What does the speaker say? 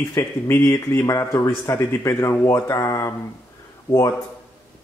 Effect immediately. You might have to restart it depending on what